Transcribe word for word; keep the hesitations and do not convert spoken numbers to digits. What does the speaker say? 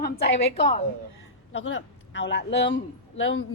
ทำใจไว้ก่อน เออ เราก็แบบเอาละเริ่มเริ่ม